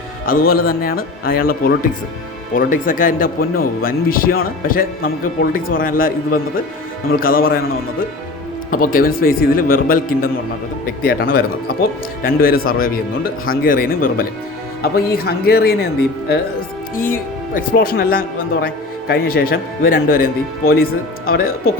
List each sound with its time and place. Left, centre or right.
0.3 s speech: left
8.7 s speech: left